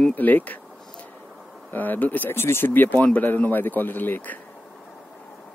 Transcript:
Lake. It actually should be a pond, but I don't know why they call it a lake.